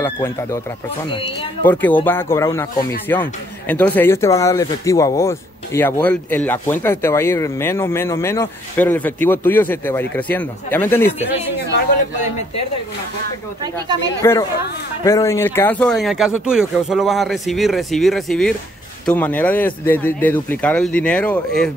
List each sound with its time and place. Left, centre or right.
0.0 s speech: centre
1.6 s speech: centre
14.2 s speech: centre